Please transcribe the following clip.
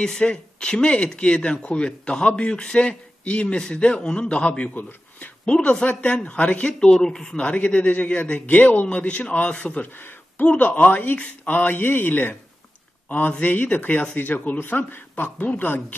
Ise kime etki eden kuvvet daha büyükse ivmesi de onun daha büyük olur. Burada zaten hareket doğrultusunda hareket edecek yerde G olmadığı için A0. Burada AX, AY ile AZ'yi de kıyaslayacak olursam bak burada.